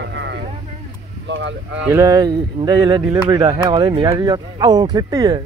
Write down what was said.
ယလဲၤ ယလဲၤ delivery ဒီးဟဲအီၤလၢမဲာ်ညါယီၤ အိၣ်ချ့တံၢ်